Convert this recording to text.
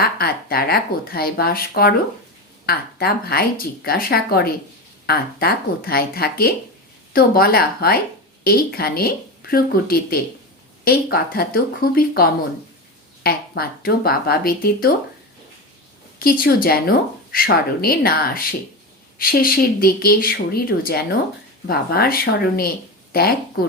আত্মারা কোথায় বাস করো? আত্মা ভাই জিজ্ঞাসা করে, আত্মা কোথায় থাকে? তো বলা হয় এইখানে ভ্রুকুটিতে। এই কথা তো খুবই কমন। একমাত্র বাবা ব্যতীত কিছু যেন স্মরণে না আসে। শেষের দিকে শরীরও যেন বাবার স্মরণে ত্যাগ।